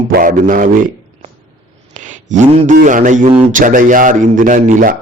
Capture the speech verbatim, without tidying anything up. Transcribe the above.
பாடுனாவே. இந்து அணையும் சடையார், இந்துனா நிலா.